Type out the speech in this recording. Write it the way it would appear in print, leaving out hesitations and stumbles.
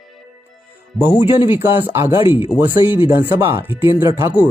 बहुजन विकास आघाडी, Vasai विधानसभा, Hitendra Thakur.